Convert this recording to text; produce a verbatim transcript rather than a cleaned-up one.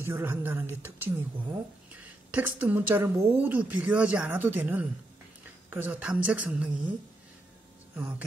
비교를 한다는 게 특징이고, 텍스트 문자를 모두 비교하지 않아도 되는, 그래서 탐색 성능이 어,